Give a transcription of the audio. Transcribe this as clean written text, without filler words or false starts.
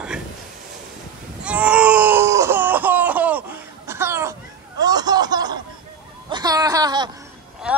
Oh!